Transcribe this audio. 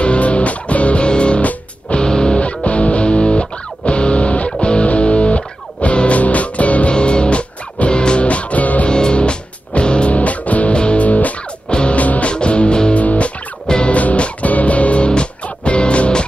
(no speech)